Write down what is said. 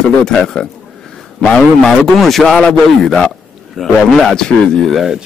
色列太狠。马文公是学阿拉伯语的，我们俩去。